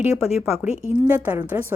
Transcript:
Video பதிவு பார்க்கக்கூடிய இந்த தருணத்தில்.